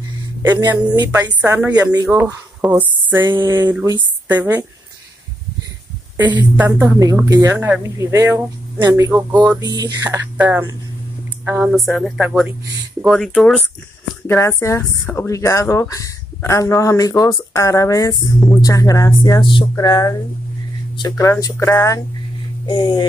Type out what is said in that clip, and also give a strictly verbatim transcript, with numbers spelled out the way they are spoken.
Eh, mi, mi paisano y amigo José Luis T V. Eh, tantos amigos que llegan a ver mis videos. Mi amigo Godi, hasta, ah, no sé dónde está Godi. Godi Tours, gracias, obrigado. A los amigos árabes, muchas gracias. Shukran, shukran, shukran. Eh,